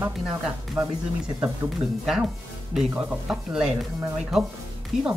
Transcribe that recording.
Bắt như nào cả. Và bây giờ mình sẽ tập trung đứng cao để coi có bắt lẻ được thằng nào hay không. Hy vọng.